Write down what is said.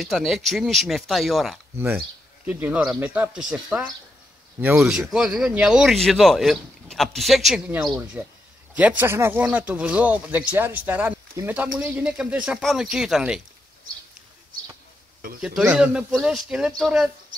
Ήταν 6:30 με 7 η ώρα. Ναι. Και την ώρα. Μετά από τις 7 Νιαούριζε. Σηκώθηκε, νιαούριζε εδώ. Από τις 6 νιαούριζε. Και έψαχνα εγώ να το δω δεξιά-αριστερά. Και μετά μου λέει η γυναίκα μου, δεν απάνω εκεί ήταν, λέει. Και το είδαμε πολλές και λέει τώρα.